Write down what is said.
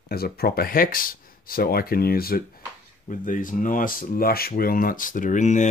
as a proper hex, so I can use it with these nice lush wheel nuts that are in there.